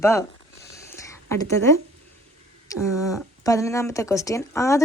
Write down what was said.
അടുത്തത് 11-ാമത്തെ ക്വസ്റ്റ്യൻ.